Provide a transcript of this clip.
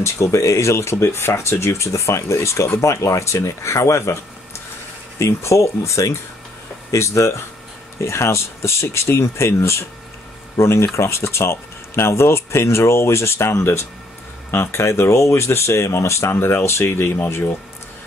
But it is a little bit fatter due to the fact that it's got the backlight in it. However, the important thing is that it has the 16 pins running across the top. Now those pins are always a standard. Okay, they're always the same on a standard LCD module.